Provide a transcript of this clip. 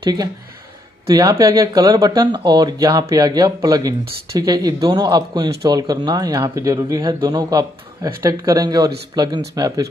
ठीक है, तो यहाँ पे आ गया कलर बटन और यहाँ पे आ गया प्लगइन्स। ठीक है, ये दोनों आपको इंस्टॉल करना यहाँ पे जरूरी है। दोनों को आप एक्सट्रैक्ट करेंगे और इस प्लगइन्स में आप।